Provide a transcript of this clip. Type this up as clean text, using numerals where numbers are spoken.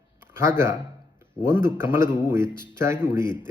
ಆಗ ಒಂದು ಕಮಲದ ಹೂವು ಹೆಚ್ಚಾಗಿ ಉಳಿಯುತ್ತೆ.